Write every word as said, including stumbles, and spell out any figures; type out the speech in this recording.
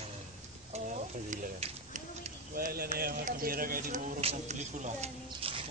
Oo. Well, ano yung mga kamera kay di mo urog ng pelikula.